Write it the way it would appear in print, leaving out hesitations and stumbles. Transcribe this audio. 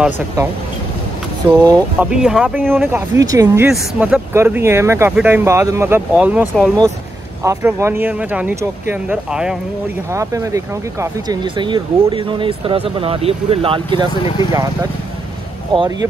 सकता हूँ। सो अभी यहाँ पे इन्होंने काफ़ी चेंजेस मतलब कर दिए हैं। मैं काफ़ी टाइम बाद मतलब almost after 1 year मैं चांदनी चौक के अंदर आया हूँ और यहाँ पे मैं देख रहा हूँ कि काफ़ी चेंजेस हैं। ये रोड इन्होंने इस तरह से बना दी है पूरे लाल किला से लेके यहाँ तक, और ये।